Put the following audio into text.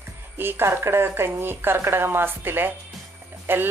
ഈ കർക്കിടക കഞ്ഞി കർക്കിടക മാസത്തിലെ.